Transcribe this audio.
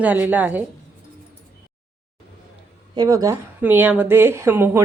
झालेला आहे. हे बघा, मी यामध्ये मोहन.